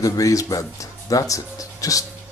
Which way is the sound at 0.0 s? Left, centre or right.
Left.